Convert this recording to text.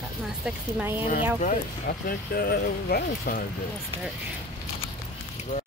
Got my sexy Miami outfit. I think Valentine's Day. I'll start.